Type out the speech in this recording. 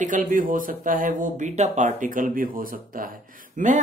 भी हो सकता है, वो बीटा पार्टिकल भी हो सकता है। मैं